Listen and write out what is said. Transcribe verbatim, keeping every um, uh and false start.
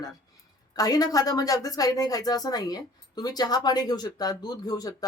काही न खाता म्हणजे अगदीच काही नाही खायचं असं नाहीये. तुम्ही चहा पाणी घेऊ शकता, दूध घेऊ शकता.